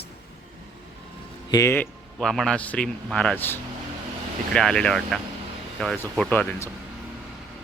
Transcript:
हे वामनाश्री महाराज इकडे आलेले वाटतं, तेव्हा याचा फोटो आहे त्यांचा.